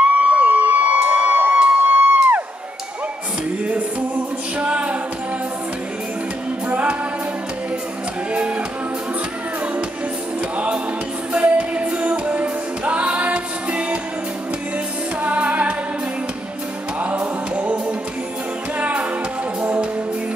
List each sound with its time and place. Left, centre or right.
0.0 s a sound: right
4.6 s a capella: right
6.7 s music: right
11.3 s music: right
15.2 s music: right
17.6 s music: right